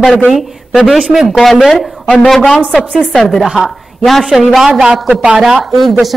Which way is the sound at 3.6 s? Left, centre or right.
Centre.